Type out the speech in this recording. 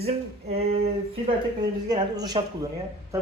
Bizim fiber teknelerimiz genelde uzun şaft kullanıyor. Tabii.